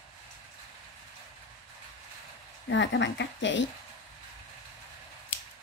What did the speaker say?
Rồi các bạn cắt chỉ.